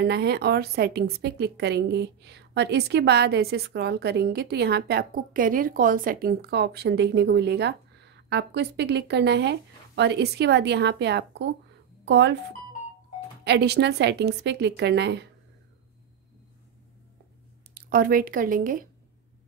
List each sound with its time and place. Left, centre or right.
0.0 s a woman's voice: right
17.7 s speech: right